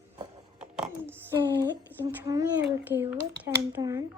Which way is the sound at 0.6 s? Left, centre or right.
Centre.